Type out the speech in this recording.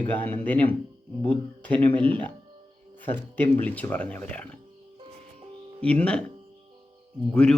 വിവേകാനന്ദനും ബുദ്ധനുമെല്ലാം സത്യം വിളിച്ചു പറഞ്ഞവരാണ്. ഇന്ന് ഗുരു.